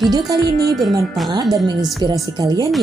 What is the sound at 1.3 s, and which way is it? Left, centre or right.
Speech, centre.